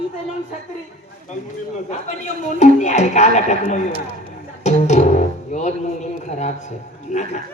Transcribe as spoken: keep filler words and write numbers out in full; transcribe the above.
छत्री. आपण यो मुनीम नाही आहे का लटकनो यो? योज मुनीम खराब છે. नका.